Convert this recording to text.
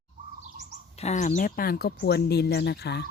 ค่ะแม่ปานก็พรวนดินแล้วนะคะ